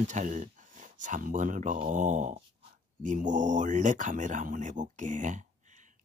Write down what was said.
잘 3번으로 니 몰래 카메라 한번 해볼게.